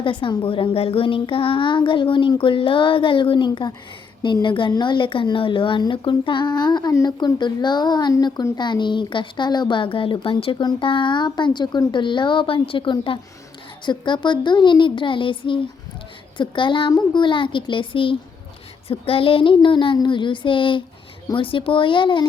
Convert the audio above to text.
సంబూరం గల్గునింకా గల్గునింకుల్లో గల్గునింకా, నిన్ను గన్నోళ్ళే కన్నోళ్ళు అన్నుకుంటా అన్నుకుంటుల్లో అన్నుకుంటా, నీ కష్టాలు భాగాలు పంచుకుంటా పంచుకుంటుల్లో పంచుకుంటా. సుక్క పొద్దునే నిద్రలేసి సుక్కలా ముగ్గులాకిట్లేసి సుక్కలే నిన్ను నన్ను చూసే మురిసిపోయేలే.